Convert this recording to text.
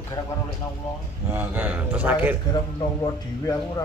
Garap karo lek Nawula. Nah, kae. Terus akhir Garap Nawula dhewe aku ora.